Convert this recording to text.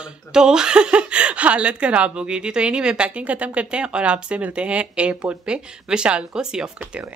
तो हालत ख़राब हो गई थी। तो एनीवे पैकिंग ख़त्म करते हैं और आपसे मिलते हैं एयरपोर्ट पे विशाल को सी ऑफ करते हुए।